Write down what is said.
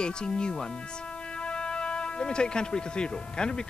Creating new ones. Let me take Canterbury Cathedral. Canterbury